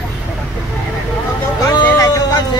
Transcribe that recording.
Chú có xe này, chú có xe.